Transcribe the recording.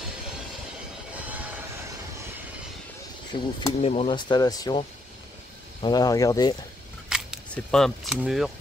Je vais vous filmer mon installation. Voilà, regardez. C'est pas un petit mur.